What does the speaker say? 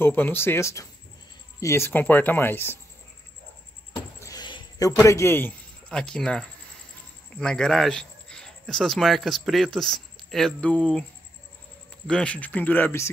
Sopa no cesto e esse comporta mais. Eu preguei aqui na garagem essas marcas pretas é do gancho de pendurar a bicicleta.